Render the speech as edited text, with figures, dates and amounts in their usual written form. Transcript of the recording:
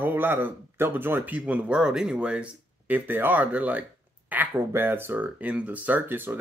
Whole lot of double jointed people in the world anyways. If they are, they're like acrobats or in the circus, or